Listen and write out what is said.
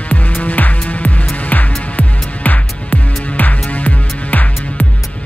(no speech)